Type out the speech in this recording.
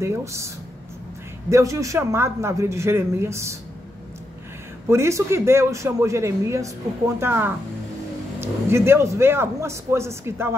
Deus. Deus tinha um chamado na vida de Jeremias. Por isso que Deus chamou Jeremias, por conta de Deus ver algumas coisas que estavam